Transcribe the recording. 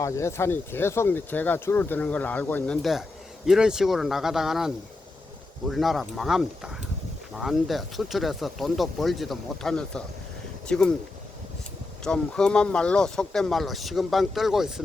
예산이 계속 제가 줄어드는 걸 알고 있는데 이런 식으로 나가다가는 우리나라 망합니다. 망하는데 수출해서 돈도 벌지도 못하면서 지금 좀 험한 말로 속된 말로 시금방 떨고 있습니다.